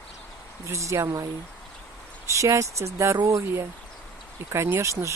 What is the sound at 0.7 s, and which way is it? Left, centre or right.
Speech, right.